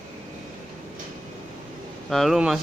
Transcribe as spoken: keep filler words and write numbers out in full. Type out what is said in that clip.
Lalu masuk.